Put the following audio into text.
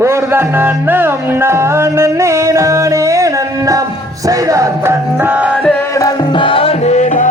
நன்னம் நானே நானே நன்னம் செய்தார் தன்னானே நன்னானே.